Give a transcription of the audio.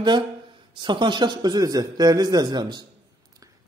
Də satan şəxs özü edəcək, dəyərli izləyicilərimiz.